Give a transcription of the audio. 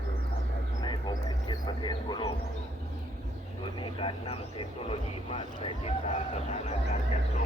ใน 67 ประเทศทั่วโลก โดยมีการนำเทคโนโลยีมาใช้ติดตามสถานการณ์จัดส่ง